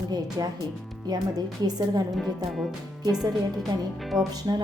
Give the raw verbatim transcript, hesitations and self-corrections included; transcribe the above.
घ्यायची आहे. यामध्ये केसर घालून घेत आहोत. केसर या ठिकाणी ऑप्शनल.